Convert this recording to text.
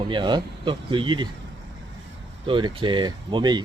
보면 또 그 일이 또 이렇게 몸에.